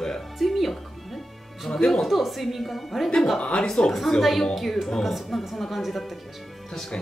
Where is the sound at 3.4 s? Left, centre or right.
Centre.